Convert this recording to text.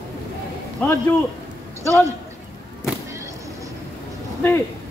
Maju, jalan. Di.